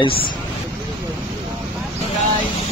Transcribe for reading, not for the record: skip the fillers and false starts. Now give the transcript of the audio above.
Guys.